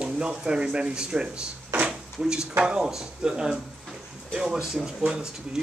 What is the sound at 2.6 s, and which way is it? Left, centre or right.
Speech, centre.